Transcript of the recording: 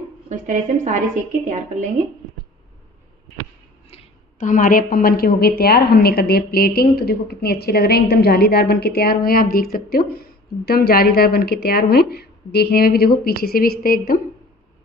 और इस तरह से हम सारे सेक के तैयार कर लेंगे। तो हमारे अप्पम बन के हो गए तैयार। हमने कर दिया प्लेटिंग। तो देखो कितने अच्छे लग रहे हैं, एकदम जालीदार बन के तैयार हुए हैं। आप देख सकते हो एकदम जालीदार बन के तैयार हुए हैं। देखने में भी देखो पीछे से भी इस तरह एकदम।